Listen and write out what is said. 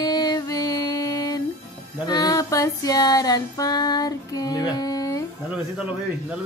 Lleven a pasear al parque. Olivia, dale besito a los baby, dale.